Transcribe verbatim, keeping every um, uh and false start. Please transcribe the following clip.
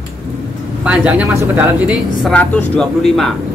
Panjangnya masuk ke dalam sini seratus dua puluh lima.